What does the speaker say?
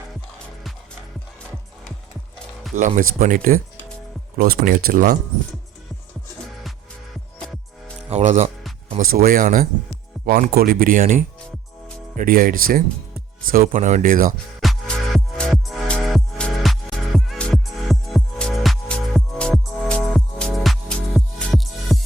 எல்லாம் மிக்ஸ் பண்ணிவிட்டு க்ளோஸ் பண்ணி வச்சிடலாம். அவ்வளோதான், நம்ம சுவையான வான்கோழி பிரியாணி ரெடி ஆகிடுச்சு. சர்வ் பண்ண வேண்டியதுதான்.